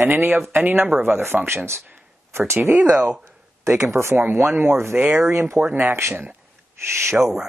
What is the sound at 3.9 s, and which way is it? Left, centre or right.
Speech, right.